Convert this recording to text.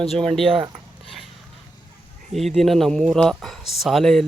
ಮಂಜು ಮಂಡ್ಯ. ಈ ದಿನ ನಮ್ಮೂರ ಶಾಲೆಯಲ್ಲಿ.